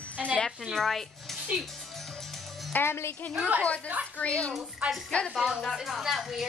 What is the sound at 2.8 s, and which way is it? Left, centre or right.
Speech, left.